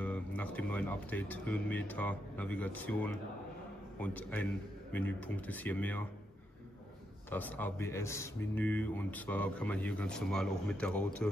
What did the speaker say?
Nach dem neuen Update Höhenmeter, Navigation und ein Menüpunkt ist hier mehr. Das ABS-Menü, und zwar kann man hier ganz normal auch mit der Raute.